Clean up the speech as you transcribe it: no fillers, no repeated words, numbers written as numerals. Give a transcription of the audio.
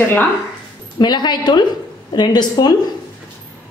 மிளகாய்த்தூள் 2 ஸ்பூன்.